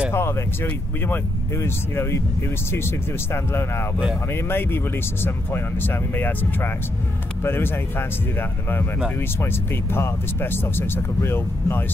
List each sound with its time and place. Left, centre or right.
0.1 s speech: left